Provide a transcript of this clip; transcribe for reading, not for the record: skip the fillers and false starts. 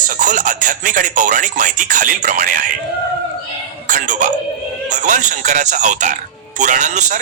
सखोल आध्यात्मिक आणि पौराणिक माहिती खालीलप्रमाणे आहे. खंडोबा, भगवान शंकराचा अवतार. पुराणांनुसार.